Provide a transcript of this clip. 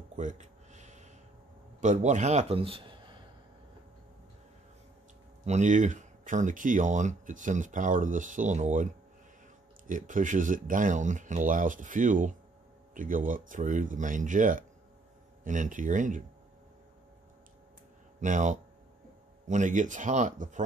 Quick. But what happens when you turn the key on, it sends power to this solenoid. It pushes it down and allows the fuel to go up through the main jet and into your engine. Now, when it gets hot, the